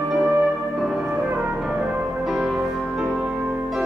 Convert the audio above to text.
(no speech)